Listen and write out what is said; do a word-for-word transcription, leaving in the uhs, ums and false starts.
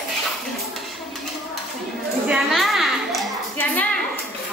Ziana, Ziana.